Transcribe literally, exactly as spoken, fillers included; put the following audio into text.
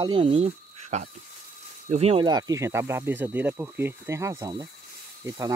Italianinho chato. Eu vim olhar aqui, gente, a brabeza dele é porque tem razão, né? Ele tá na